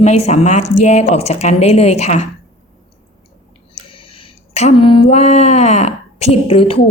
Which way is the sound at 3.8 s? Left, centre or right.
Centre.